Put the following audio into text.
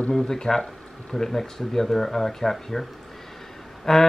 Remove the cap, put it next to the other cap here.